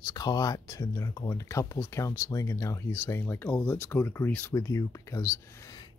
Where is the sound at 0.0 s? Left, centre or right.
Centre.